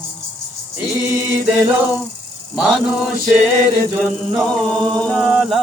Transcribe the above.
ঈদ এলো মানুষের জন্য।